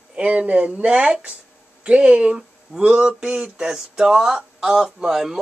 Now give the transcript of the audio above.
In the next game will be the start of my